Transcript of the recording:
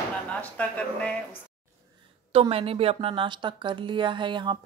अपना नाश्ता करने। तो मैंने भी अपना नाश्ता कर लिया है यहाँ पे।